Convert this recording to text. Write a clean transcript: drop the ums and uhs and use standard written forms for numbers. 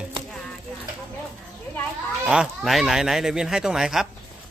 อ่ะไหนไหนไหนเลวินให้ตรงไหนครับ